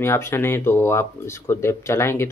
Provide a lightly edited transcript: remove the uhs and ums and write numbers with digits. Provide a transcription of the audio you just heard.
Option है, तो आप इसको जब चलाएंगे।